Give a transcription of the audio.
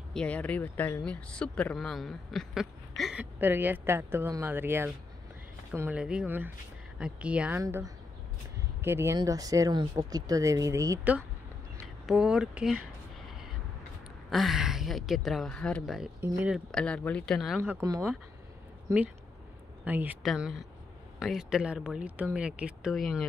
Y ahí arriba está el mío, Superman, ¿no? Pero ya está todo madreado. Como le digo, mira, aquí ando queriendo hacer un poquito de videíto porque ay, hay que trabajar, ¿va? Y mire el arbolito de naranja cómo va. Mira, ahí está, mira. Ahí está el arbolito. Mira, aquí estoy en el